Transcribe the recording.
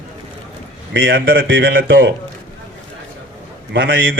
మీ అందరి దీవెనలతో మన.